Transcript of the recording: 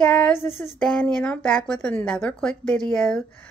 Guys, this is Danny and I'm back with another quick video.